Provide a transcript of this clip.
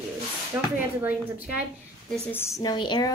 Don't forget to like and subscribe. This is Snowy Arrow.